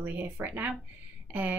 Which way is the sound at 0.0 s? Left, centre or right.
Right.